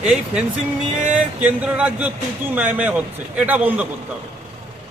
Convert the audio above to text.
এই ফেন্সিং নিয়ে কেন্দ্র রাজ্য তুতু ম্যামে হচ্ছে, এটা বন্ধ করতে হবে।